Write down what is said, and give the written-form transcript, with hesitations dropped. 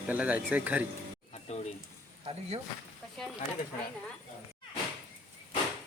त्याला जायचंय घरी. हातोडी. खाली घेऊ. खाली कशाला?